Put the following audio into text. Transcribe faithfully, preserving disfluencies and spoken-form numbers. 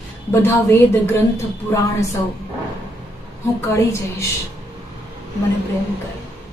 બધા વેદ ગ્રંથ પુરાણ સૌ, હું કળી જઈશ, મને પ્રેમ કર.